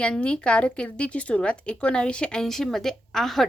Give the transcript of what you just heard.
यांनी कारकिर्दीची सुरुवात 1980मध्ये आहट.